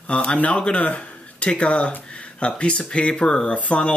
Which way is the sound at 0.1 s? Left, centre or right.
Left.